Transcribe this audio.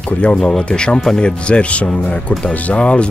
Kur jaunlaulātie šampanieti dzers un kur tās zāles.